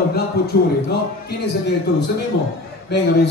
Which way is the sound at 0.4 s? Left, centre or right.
Left.